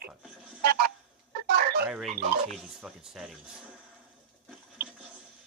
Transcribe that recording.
Fuck. I really need to change these fucking settings.